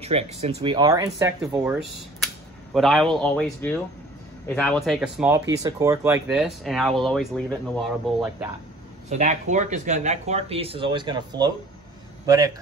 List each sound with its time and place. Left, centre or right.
0.3 s speech: right; by 8.5 s centre
9.1 s a man's voice: right